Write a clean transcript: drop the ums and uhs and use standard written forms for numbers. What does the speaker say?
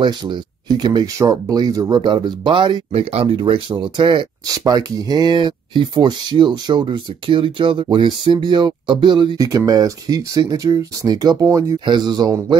Fleshless. He can make sharp blades erupt out of his body, make omnidirectional attack, spiky hand. He forced shield shoulders to kill each other. With his symbiote ability, he can mask heat signatures, sneak up on you, has his own weapon.